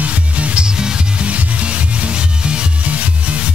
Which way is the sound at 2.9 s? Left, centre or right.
Right.